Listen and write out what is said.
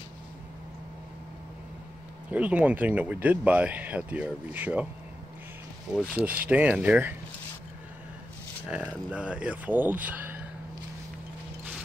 Here's the one thing that we did buy at the RV show, was this stand here, and it folds.